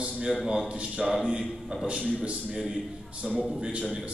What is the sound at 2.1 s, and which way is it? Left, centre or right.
A man's voice, right.